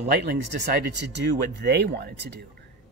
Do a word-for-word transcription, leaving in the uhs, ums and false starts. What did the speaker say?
Lightlings decided to do what they wanted to do.